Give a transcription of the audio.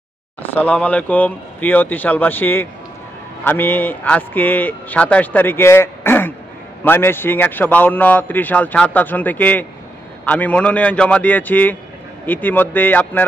আসসালামু আলাইকুম প্রিয় ত্রিশালবাসী, আমি আজকে 27 তারিখে ময়মনসিংহ 152 ত্রিশাল 7 আসন থেকে আমি মনোনয়ন জমা দিয়েছি। ইতিমধ্যেই আপনারা